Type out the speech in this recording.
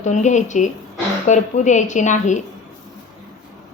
घ्यायची, करपू द्यायची नाही.